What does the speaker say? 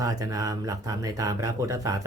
ข้าจะนำหลักธรรมในทางพระพุทธศาส